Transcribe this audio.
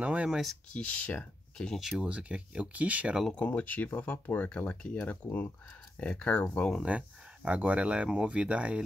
Não é mais quicha que a gente usa, que o quicha era locomotiva a vapor, aquela que era com carvão, né? Agora ela é movida a